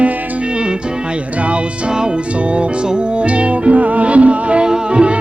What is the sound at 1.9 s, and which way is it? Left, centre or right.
Music, right.